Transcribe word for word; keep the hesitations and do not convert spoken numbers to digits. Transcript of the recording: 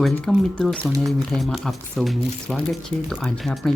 Welcome મિત્રો, સોનેરી મીઠાઈમાં આપ સૌનું સ્વાગત છે. તો આજે આપણે